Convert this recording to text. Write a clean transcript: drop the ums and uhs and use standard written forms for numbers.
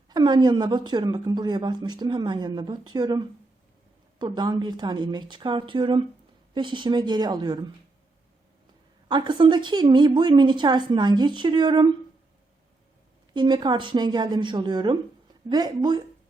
Hemen yanına batıyorum. Bakın buraya batmıştım. Hemen yanına batıyorum. Buradan bir tane ilmek çıkartıyorum ve şişime geri alıyorum. Arkasındaki ilmeği bu ilmeğin içerisinden geçiriyorum. İlmek artışını engellemiş oluyorum. Ve bu